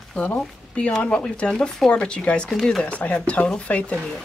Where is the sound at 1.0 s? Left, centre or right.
Centre.